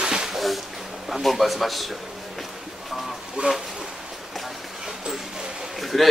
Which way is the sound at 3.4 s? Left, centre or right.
Right.